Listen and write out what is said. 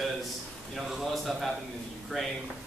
Because, you know, there's a lot of stuff happening in the Ukraine.